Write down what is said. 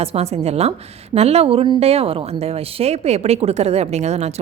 செஞ்சிடலாம். நல்லா உருண்டையாக வரும். அந்த ஷேப் எப்படி கொடுக்கறது அப்படிங்கிறத நான்.